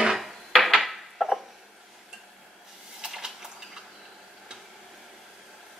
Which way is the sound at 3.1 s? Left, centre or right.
Centre.